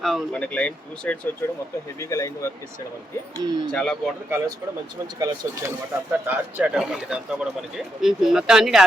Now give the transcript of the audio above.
మనకి line two sides వచ్చాడు, మొత్తం హెవీగా లైన్ వర్క్ ఇస్తాడు మనకి. చాలా బాగుంటుంది. కలర్స్ కూడా మంచి మంచి కలర్స్ వచ్చాయి అనమాట. అంతా డార్క్ చార్ట్ అనమాట ఇదంతా కూడా మనకి. మొత్తం అన్ని.